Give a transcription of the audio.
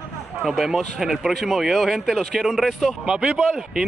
Nos vemos en el próximo video, gente. Los quiero un resto. My people.